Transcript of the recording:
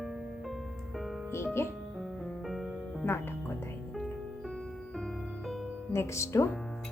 ಹೀಗೆ ನಾಟ್ ಹಾಕ್ಕೋತಾ ಇದ್ದೀನಿ. ನೆಕ್ಸ್ಟು.